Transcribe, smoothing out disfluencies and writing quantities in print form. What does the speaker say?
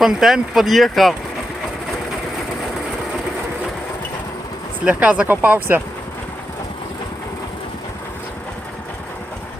Контент під'їхав. Слегка закопався.